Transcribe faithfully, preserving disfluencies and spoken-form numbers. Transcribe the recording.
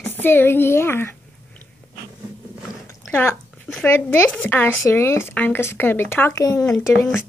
So yeah. So for this uh, series, I'm just gonna be talking and doing